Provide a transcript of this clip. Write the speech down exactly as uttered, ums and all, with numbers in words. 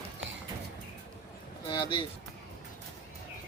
হ্যাঁ, দিস.